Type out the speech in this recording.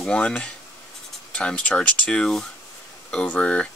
1 times charge 2 over